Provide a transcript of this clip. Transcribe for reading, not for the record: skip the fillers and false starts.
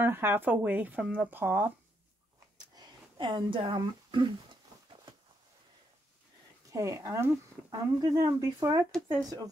Half away from the paw. And okay, I'm gonna, before I put this over